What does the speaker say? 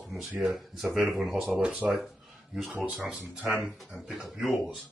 Here. It's available on Hossa website. Use code Samson10 and pick up yours.